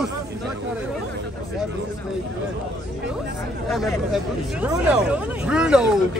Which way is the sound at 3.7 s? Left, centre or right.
Centre.